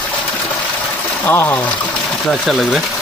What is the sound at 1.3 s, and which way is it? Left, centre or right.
Speech, left.